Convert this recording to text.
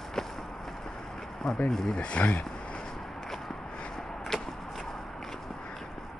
まあ便利ですよね。